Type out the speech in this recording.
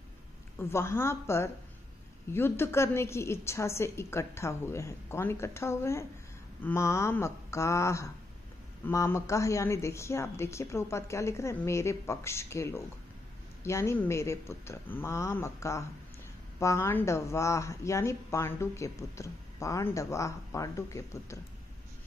वहां पर युद्ध करने की इच्छा से इकट्ठा हुए हैं। कौन इकट्ठा हुए हैं? मामकाह। मामकाह यानी देखिए, आप देखिए प्रभुपाद क्या लिख रहे हैं, मेरे पक्ष के लोग यानी मेरे पुत्र। मामकाह। पांडवाह यानी पांडु के पुत्र, पांडवाह पांडु के पुत्र।